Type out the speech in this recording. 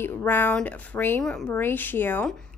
Round frame ratio.